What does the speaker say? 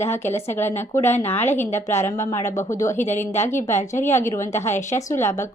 ಕೆಲಸಗಳನ್ನು ಕೂಡ ನಾಳೆಯಿಂದ ಪ್ರಾರಂಭ ಮಾಡಬಹುದು. ಇದರಿಂದಾಗಿ ಭರ್ಜರಿಯಾಗಿರುವಂತಹ ಯಶಸ್ಸು ಲಾಭ.